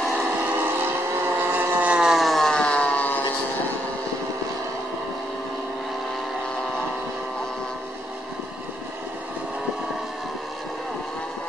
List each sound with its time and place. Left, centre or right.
0.0 s vehicle: centre
0.4 s vehicle: right
2.0 s a sound: centre